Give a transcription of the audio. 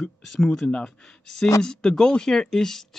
smooth enough, since the goal here is